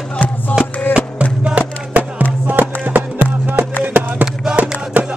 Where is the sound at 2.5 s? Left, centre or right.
Right.